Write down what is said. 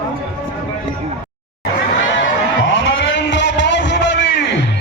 Amarendra Baahubali.